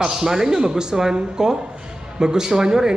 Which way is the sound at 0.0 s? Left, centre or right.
Centre.